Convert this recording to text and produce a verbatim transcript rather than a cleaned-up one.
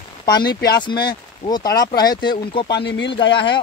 पानी प्यास में वो तड़प रहे थे, उनको पानी मिल गया है।